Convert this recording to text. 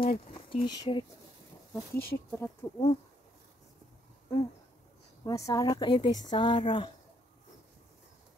Mga t-shirt. Mga t-shirt para to, oh. Mga Zara kayo guys, Zara.